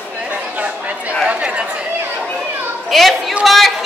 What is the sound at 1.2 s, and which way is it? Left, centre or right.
Chatter, right.